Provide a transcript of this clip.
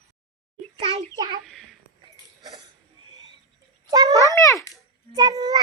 काय?